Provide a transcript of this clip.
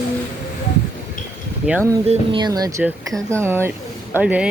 Yandım yanacak kadar alev.